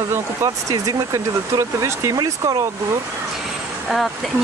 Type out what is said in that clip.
Данъкоплатците издигна кандидатурата ви. Ще има ли скоро отговор?